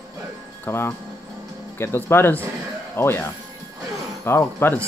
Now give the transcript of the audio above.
Come on. Get those buttons. Oh yeah. Balrog buttons.